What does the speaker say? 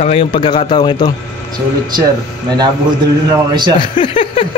Ngayong pagkakataong ito? Sulit, sir. May nabudol na ako isa.